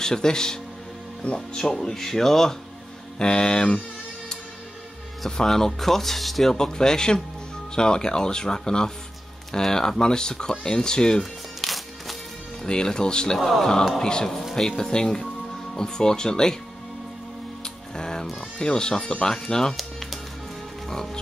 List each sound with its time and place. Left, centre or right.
0.0 s speech: centre
3.2 s speech: centre
5.4 s speech: centre
6.5 s speech: centre
11.6 s music: centre
12.6 s speech: centre
13.4 s music: centre
14.0 s speech: centre
17.9 s music: centre
18.6 s speech: centre
19.8 s music: centre
20.9 s speech: centre